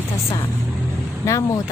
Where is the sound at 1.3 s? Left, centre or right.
Left.